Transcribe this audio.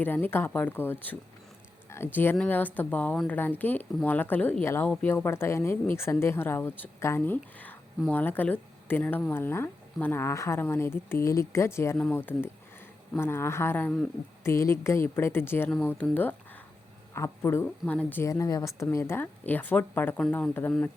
శరీరాన్ని కాపాడుకోవచ్చు. జీర్ణ వ్యవస్థ బాగుండడానికి మొలకలు ఎలా ఉపయోగపడతాయి అనేది మీకు సందేహం రావచ్చు. కానీ మొలకలు తినడం వలన మన ఆహారం అనేది తేలిగ్గా జీర్ణమవుతుంది. మన ఆహారం తేలిగ్గా ఎప్పుడైతే జీర్ణమవుతుందో అప్పుడు మన జీర్ణ వ్యవస్థ మీద ఎఫర్ట్ పడకుండా ఉంటుంది.